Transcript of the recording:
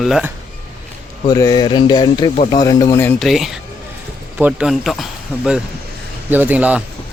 இல்லை, ஒரு 2 என்ட்ரி போட்டோம், 2-3 என்ட்ரி போட்டு வந்துட்டோம். இது பார்த்தீங்களா?